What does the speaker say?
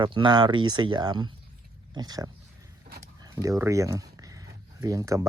นารีสยาม นะครับ เดี๋ยวเรียงกระบะ